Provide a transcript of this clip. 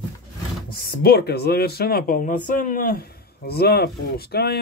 Сборка завершена полноценно. Запускаем.